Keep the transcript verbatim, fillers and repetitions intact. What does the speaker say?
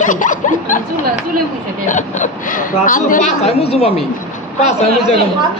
চুলে চুলে মুছে। পাঁচ মুছুম আমি, পাঁচ মুছে।